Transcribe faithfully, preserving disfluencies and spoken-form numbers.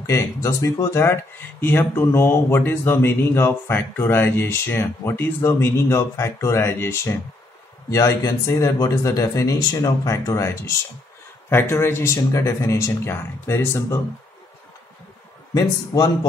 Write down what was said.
Okay, just before that, you have to know what is the meaning of factorization. What is the meaning of factorization? Yeah, you can say that what is the definition of factorization. Factorization का definition क्या है? Very simple. Means one.